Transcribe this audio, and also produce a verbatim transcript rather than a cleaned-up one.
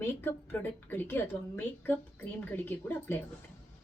Makeup ಪ್ರಾಡಕ್ಟ್ಗಳಿಗೆ ಅಥವಾ makeup ಕ್ರೀಮ್ಗಳಿಗೆ ಕೂಡ apply ಆಗುತ್ತೆ.